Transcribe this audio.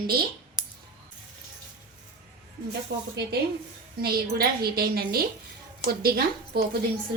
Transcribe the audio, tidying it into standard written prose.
ఇంకా పోపుకైతే నెయ్యి కూడా హీట్ అయిందండి. కొద్దిగా పోపు దినుసులు.